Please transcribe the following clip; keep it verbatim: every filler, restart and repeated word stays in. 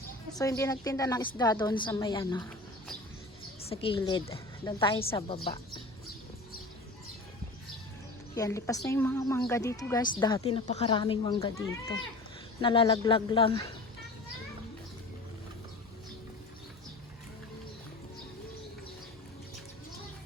So hindi nagtinda ng isda doon sa may ano, sa gilid. Doon tayo sa baba. Yan, lipas na yung mga mangga dito, guys. Dati napakaraming mangga dito. Nalalaglag lang.